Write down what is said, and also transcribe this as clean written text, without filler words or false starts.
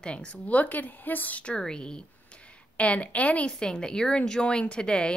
Things. Look at history and anything that you're enjoying today.